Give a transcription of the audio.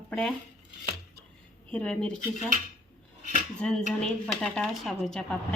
पापड्या हिरव्या मिरचीच्या झणझणीत बटाटा शाबूच्या पापड्या.